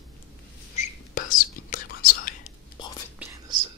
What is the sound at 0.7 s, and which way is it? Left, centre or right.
Whispering, left.